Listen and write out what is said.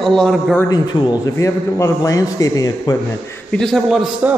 A lot of gardening tools, if you have a lot of landscaping equipment, if you just have a lot of stuff.